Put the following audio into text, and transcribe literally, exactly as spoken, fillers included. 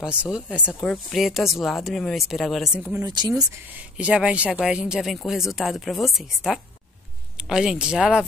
Passou essa cor preta azulada, minha mãe vai esperar agora cinco minutinhos e já vai enxaguar e a gente já vem com o resultado pra vocês, tá? Ó, gente, já lavei.